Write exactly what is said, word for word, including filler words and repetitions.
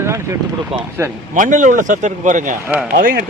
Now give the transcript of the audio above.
எடுத்து கொடுக்கும். சரி. மண்ணில் உள்ள சத்து இருக்கு பாருங்க, அதையும் எடுத்து.